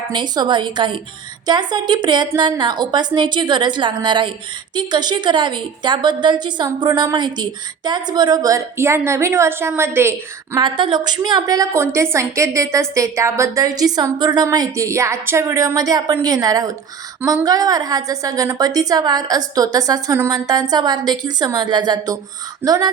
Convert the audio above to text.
वाटणे स्वाभाविक आहे. त्यासाठी प्रयत्नांना उपासनेची गरज लागणार आहे. ती कशी करावी त्याबद्दलची संपूर्ण माहिती, त्याचबरोबर या नवीन वर्षामध्ये माता लक्ष्मी आपल्याला कोणते संकेत देत असते त्याबद्दलची संपूर्ण माहिती या आजच्या व्हिडिओमध्ये आपण घेणार आहोत. मंगळवार हा जसा गणपतीचा वार असतो तसाच हनुमंतांचा वार देखील समजला जातो. 2000.